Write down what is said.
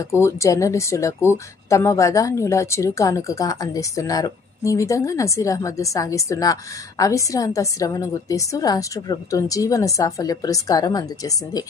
జర్నలిస్టులకు తమ వదాన్యుల చిరుకానుకగా అందిస్తున్నారు. ఈ విధంగా నసీర్ అహ్మద్ సాగిస్తున్న అవిశ్రాంత శ్రమను గుర్తిస్తూ రాష్ట్ర ప్రభుత్వం జీవన సాఫల్య పురస్కారం అందజేసింది.